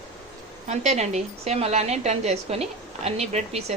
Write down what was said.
అంతేనండి, సేమ్ అలానే టర్న్ చేసుకొని అన్ని బ్రెడ్ పీసెస్.